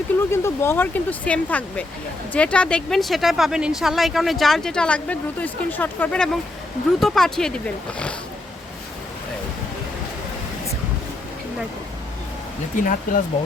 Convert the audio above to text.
এগুলো কিন্তু বহর কিন্তু সেম থাকবে, যেটা দেখবেন সেটাই পাবেন ইনশাল্লাহ। এই কারণে যার যেটা লাগবে দ্রুত স্ক্রিনশট করবেন এবং দ্রুত পাঠিয়ে দিবেন। দেখেন। 3 হাত প্লাস।